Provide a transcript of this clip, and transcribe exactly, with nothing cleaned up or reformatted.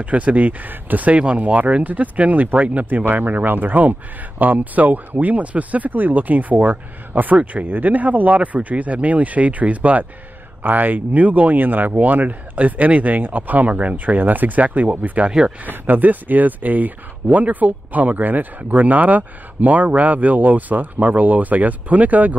Electricity, to save on water, and to just generally brighten up the environment around their home. Um, so we went specifically looking for a fruit tree. They didn't have a lot of fruit trees, they had mainly shade trees, but I knew going in that I wanted, if anything, a pomegranate tree, and that's exactly what we've got here. Now this is a wonderful pomegranate, Granata Maravillosa, Maravillosa, I guess, Punica.